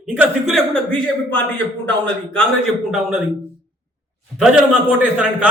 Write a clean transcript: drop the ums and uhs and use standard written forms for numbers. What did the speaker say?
ఇంకా సిగ్గు లేకుండా బీజేపీ పార్టీ చెప్పుకుంటా ఉన్నది, కాంగ్రెస్ చెప్పుకుంటా ఉన్నది, ప్రజలు మా కోటేస్తారని.